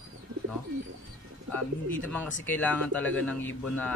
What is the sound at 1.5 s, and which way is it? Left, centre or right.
A man's voice, centre.